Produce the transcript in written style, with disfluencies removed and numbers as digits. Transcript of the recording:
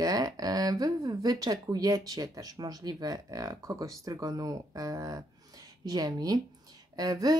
Wy wyczekujecie też możliwe kogoś z trygonu Ziemi. Wy